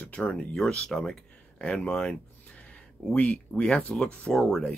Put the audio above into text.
To turn your stomach and mine. We have to look forward, I